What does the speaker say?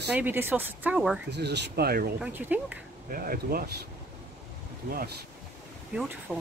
Maybe this was a tower. This is a spiral. Don't you think? Yeah, it was. It was. Beautiful.